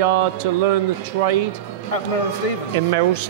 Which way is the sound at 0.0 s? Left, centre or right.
Right.